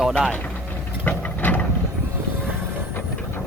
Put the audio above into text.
ต่อได้